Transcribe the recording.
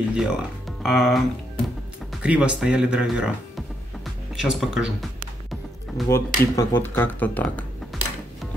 Дело, а криво стояли драйвера. Сейчас покажу. Вот типа вот как-то так.